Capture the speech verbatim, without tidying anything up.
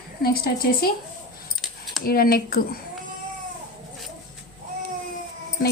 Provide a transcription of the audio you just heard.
Next వచ్చేసి ఈడ neck.